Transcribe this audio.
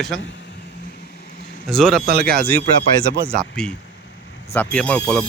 য'ত আপোনালোকে আজিৰ পৰা পাই যাব জাপি। জাপি আমাৰ উপলব্ধ।